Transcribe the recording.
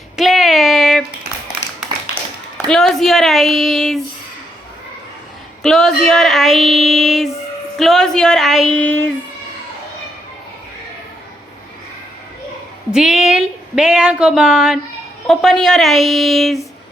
Clap. Close your eyes. Close your eyes. Close your eyes. Jeel, બે આંખો બંધ. Open your eyes.